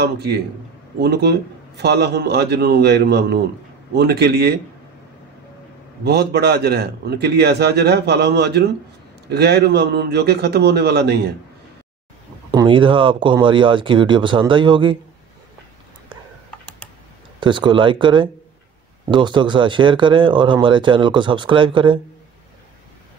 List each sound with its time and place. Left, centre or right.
0.0 s a man's voice: right
6.0 s a man's voice: right
12.4 s speech: centre
16.4 s typing: centre
17.4 s speech: centre